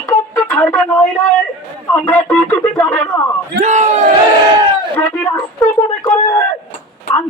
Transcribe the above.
ছাড়বে না আমরা ডিউটিতে যাব না। যদি রাষ্ট্র মনে করে।